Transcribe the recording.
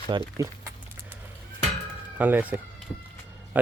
Sorry, అందులో వేసాయి.